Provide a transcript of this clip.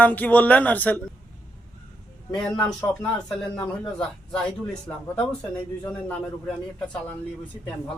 নাম কি বললেন? আর মেয়ের নাম স্বপ্না আর ছেলের নাম হইলো জাহিদুল ইসলাম। কথা বলছেন? এই দুইজনের নামের উপরে আমি একটা চালান নিয়ে বসি প্যান ভালো।